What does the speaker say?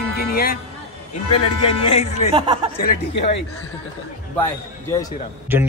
इनकी नहीं है, इन पे लड़कियां नहीं है इसलिए। चलो ठीक है भाई, बाय, जय श्री राम।